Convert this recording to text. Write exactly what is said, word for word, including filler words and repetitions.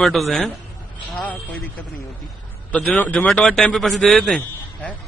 जोमेटो से हैं? हाँ, कोई दिक्कत नहीं होती। तो जोमेटो वाले टाइम पे पैसे दे देते हैं? है।